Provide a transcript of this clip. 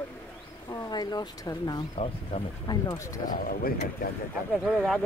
Oh, I lost her now. Oh, she's coming. I lost her. આપણે થોડોક.